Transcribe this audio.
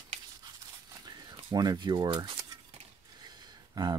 One of your